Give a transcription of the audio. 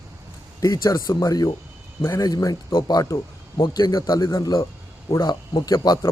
Teachers మరియు మేనేజ్మెంట్తో పాటు ముఖ్యంగా తల్లిదండ్రులు కూడా ముఖ్య పాత్ర.